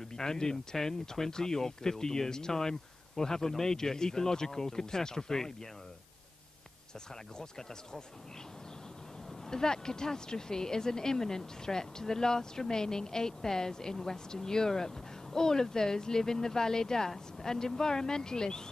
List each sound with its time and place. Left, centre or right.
0.0 s speech: centre
7.3 s speech: centre
9.5 s speech: centre